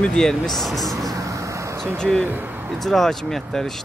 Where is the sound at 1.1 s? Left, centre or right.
Right.